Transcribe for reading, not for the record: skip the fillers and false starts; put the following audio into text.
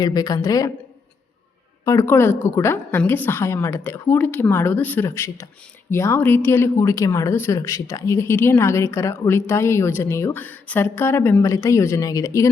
ಹೇಳಬೇಕಂದ್ರೆ ಪಡ್ಕೊಳ್ಳೋದಕ್ಕೂ ಕೂಡ ನಮಗೆ ಸಹಾಯ ಮಾಡುತ್ತೆ. ಹೂಡಿಕೆ ಮಾಡೋದು ಸುರಕ್ಷಿತ. ಯಾವ ರೀತಿಯಲ್ಲಿ ಹೂಡಿಕೆ ಮಾಡೋದು ಸುರಕ್ಷಿತ? ಈಗ ಹಿರಿಯ ನಾಗರಿಕರ ಉಳಿತಾಯ ಯೋಜನೆಯು ಸರ್ಕಾರ ಬೆಂಬಲಿತ ಯೋಜನೆಯಾಗಿದೆ. ಈಗ.